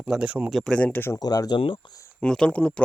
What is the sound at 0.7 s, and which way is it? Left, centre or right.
Speech, centre.